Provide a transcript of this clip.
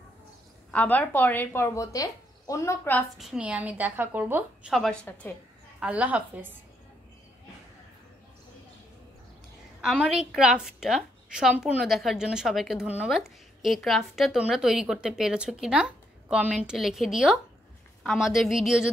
আবার পরের পর্বতে অন্য ক্রাফট নিয়ে আমি দেখা করব সবার সাথে। আল্লাহ হাফেজ। আমার এই ক্রাফটটা সম্পূর্ণ দেখার জন্য সবাইকে ধন্যবাদ। এই ক্রাফটটা তোমরা তৈরি করতে পেরেছো কি না কমেন্টে লিখে দিও। আমাদের ভিডিও যদি